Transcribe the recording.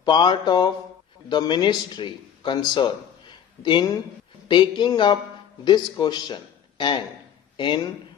Part of the ministry concerned in taking up this question and in